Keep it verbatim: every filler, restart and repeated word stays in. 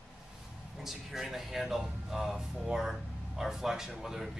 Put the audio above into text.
In securing the handle uh, for our flexion, whether it be